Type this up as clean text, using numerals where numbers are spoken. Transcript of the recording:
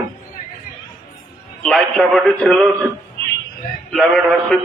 Life সাপোর্টে ছিল, Labaid hospital.